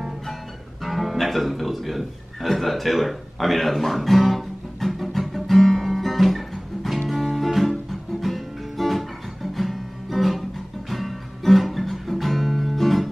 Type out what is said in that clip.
Neck doesn't feel as good as that Taylor. I mean, as Martin.